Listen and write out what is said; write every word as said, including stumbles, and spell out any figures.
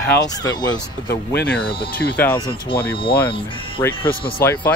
House that was the winner of the two thousand twenty-one Great Christmas Light Fight.